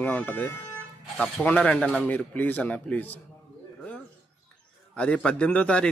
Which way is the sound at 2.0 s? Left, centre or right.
Centre.